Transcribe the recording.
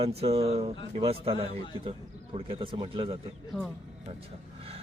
निवासस्थान आहे तिथं, थोडक्यात असं म्हटलं जातं. हो. अच्छा.